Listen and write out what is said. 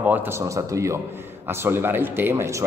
Volta sono stato io a sollevare il tema, e cioè